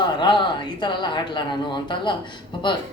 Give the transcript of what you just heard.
ರಾ ಈ ಥರ ಎಲ್ಲ ಹಾಡ್ಲ ನಾನು ಅಂತೆಲ್ಲ ಪಾಪ.